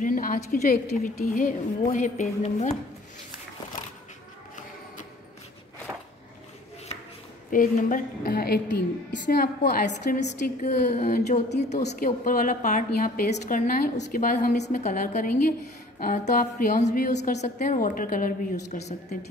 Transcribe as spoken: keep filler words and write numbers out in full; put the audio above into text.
आज की जो एक्टिविटी है वो है page number page number eighteen. इसमें आपको ice cream stick जो होती है तो उसके ऊपर वाला पार्ट यहाँ पेस्ट करना है। उसके बाद हम इसमें कलर करेंगे, तो आप क्रेयॉन्स भी यूज़ कर सकते हैं और वाटर कलर भी यूज़ कर सकते हैं।